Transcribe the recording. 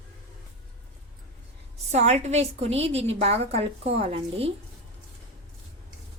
Salt వేసుకుని దీన్ని బాగా కలుపుకోవాలండి.